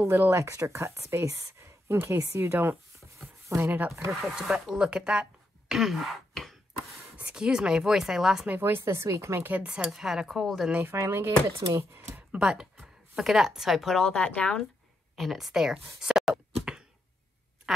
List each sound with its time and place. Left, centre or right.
0.1 s speech: right
2.4 s a sound: right
3.6 s speech: right
4.4 s speech: centre
7.2 s a woman's voice: centre
8.5 s speech: right
9.5 s a woman's voice: centre
10.9 s speech: right
12.2 s a sound: centre
12.8 s speech: centre
13.9 s speech: centre
15.1 s speech: centre
16.7 s arrow: centre
17.7 s speech: centre